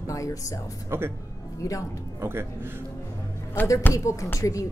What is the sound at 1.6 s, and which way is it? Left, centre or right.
Speech, left.